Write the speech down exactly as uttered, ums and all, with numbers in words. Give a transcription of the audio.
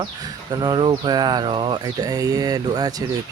ကျွန်တော်တို့အဖွဲ့ကတော့အဲ့တအိမ်ရဲ့လိုအပ်ချက်တွေ။